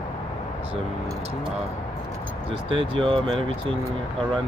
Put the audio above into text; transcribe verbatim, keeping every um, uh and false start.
The, um, uh, the stadium and everything around.